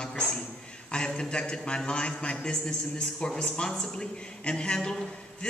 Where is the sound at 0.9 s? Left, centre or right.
Centre.